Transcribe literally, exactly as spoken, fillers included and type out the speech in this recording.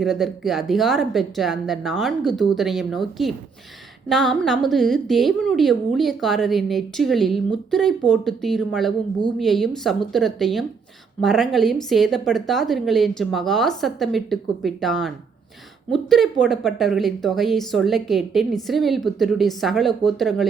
அதிகாரம் பெற்ற அந்த நான்கு தூதனையும் நோக்கி, நாம் நமது தேவனுடைய ஊழியக்காரரின் நெற்றிகளில் முத்திரை போட்டு தீருமளவும் பூமியையும் சமுத்திரத்தையும் மரங்களையும் சேதப்படுத்தாதிருங்கள் என்று மகா சத்தமிட்டு கூப்பிட்டான். முத்திரை போடப்பட்டவர்களின் தொகையை சொல்ல கேட்டேன். இஸ்ரவேல் புத்திரருடைய சகல கோத்திரங்களிலும்.